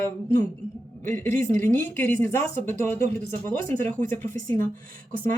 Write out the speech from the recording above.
Ну, різні лінійки, різні засоби до догляду за волоссям. Це рахується професійна косметика.